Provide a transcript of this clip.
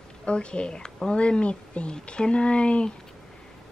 Okay, let me think. Can I...